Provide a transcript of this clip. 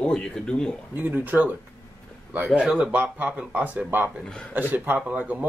Or you could do more. You could do Triller. Like Triller bop popping. I said bopping. That shit popping like a